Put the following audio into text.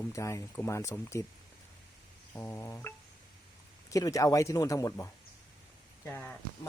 มใจกุมารสมจิต อ๋อ คิดว่าจะเอาไว้ที่นู่นทั้งหมดบ่ จะ